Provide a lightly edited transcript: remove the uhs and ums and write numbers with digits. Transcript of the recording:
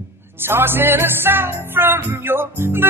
Tossing aside from your.